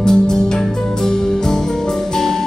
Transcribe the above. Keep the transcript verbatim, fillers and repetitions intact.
(no speech)